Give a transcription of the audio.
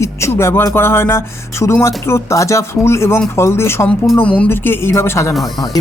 কিচ্ছু ব্যবহার করা হয় না, শুধুমাত্র তাজা ফুল এবং ফল দিয়ে সম্পূর্ণ মন্দিরকে এইভাবে সাজানো হয়।